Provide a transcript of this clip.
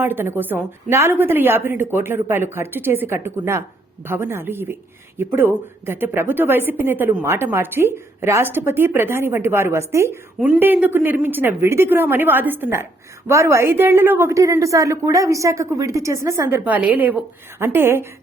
తన కోసం 452 కోట్ల రూపాయలు ఖర్చు చేసి కట్టుకున్న భవనాలు ఇవి. ఇప్పుడు గత ప్రభుత్వ వైసీపీ నేతలు మాట మార్చి రాష్ట్రపతి, ప్రధాని వంటి వారు వస్తే ఉండేందుకు నిర్మించిన విడిది గృహమని వాదిస్తున్నారు. వారు 5 ఏళ్లలో 1-2 సార్లు కూడా విశాఖకు విడిది చేసిన సందర్భాలే లేవు. అంటే